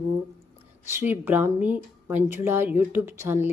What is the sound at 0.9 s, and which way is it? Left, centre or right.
A woman's voice, centre.